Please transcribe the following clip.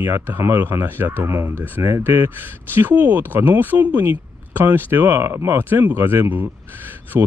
当てはまる話だと思うんですね。で、地方とか農村部に関しては、まあ全部が全部そう。